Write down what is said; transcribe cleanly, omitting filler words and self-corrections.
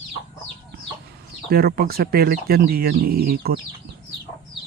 Pero pag sa pellet yan, di yan iikot.